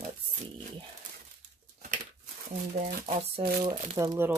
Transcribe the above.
Let's see. And then also the little